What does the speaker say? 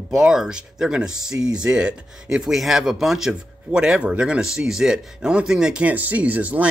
Bars, they're going to seize it. If we have a bunch of whatever, they're going to seize it. The only thing they can't seize is land.